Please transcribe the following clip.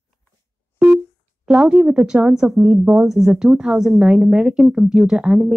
Cloudy with a Chance of Meatballs is a 2009 American computer animated